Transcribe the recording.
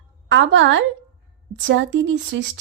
আবার যা তিনি সৃষ্টি।